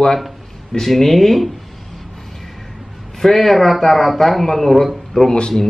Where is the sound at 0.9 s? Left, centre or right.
Centre.